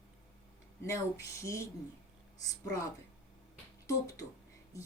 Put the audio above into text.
Необхідні справи. Тобто.